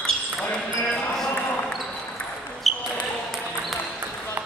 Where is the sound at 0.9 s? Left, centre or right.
Centre.